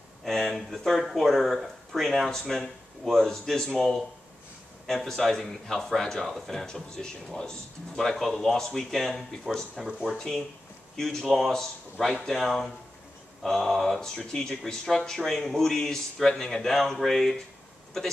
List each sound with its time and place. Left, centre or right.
0.2 s speech: centre
9.8 s speech: centre
10.1 s speech: centre
14.3 s speech: centre